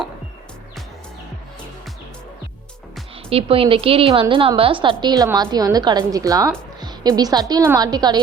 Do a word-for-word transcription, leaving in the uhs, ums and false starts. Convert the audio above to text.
இப்போ இந்த கீரையை வந்து நம்ம சட்டியில் மாற்றி வந்து கடைஞ்சிக்கலாம். இப்படி சட்டியில் மாற்றி கடை.